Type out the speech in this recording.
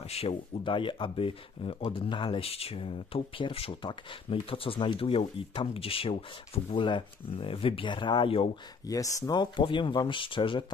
Się udaje, aby odnaleźć tą pierwszą, tak? No i to, co znajdują i tam, gdzie się w ogóle wybierają, jest, no powiem wam szczerze,